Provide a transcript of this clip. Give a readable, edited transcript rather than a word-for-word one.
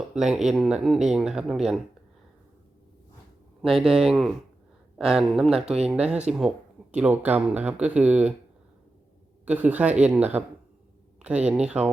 แรง N นั่นเองนะครับนักเรียน นายแดง อ่านน้ำหนักตัวเองได้ 56 กิโลกรัมนะครับ ก็คือค่า n นะครับ ค่า n นี่เขา